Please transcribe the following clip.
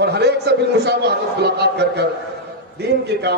और हर एक से बिल मुशाफा हज़रत मुलाकात कर कर दीन के काम।